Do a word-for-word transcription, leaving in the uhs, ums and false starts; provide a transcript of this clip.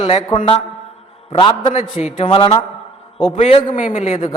లేకుండా ప్రార్థన చేయటం వలన ఉపయోగమేమీ లేదు.